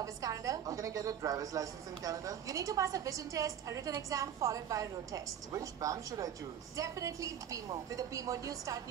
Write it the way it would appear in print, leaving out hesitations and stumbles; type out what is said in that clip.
Service Canada. How can I get a driver's license in Canada? You need to pass a vision test, a written exam, followed by a road test. Which bank should I choose? Definitely BMO. With the BMO New Start.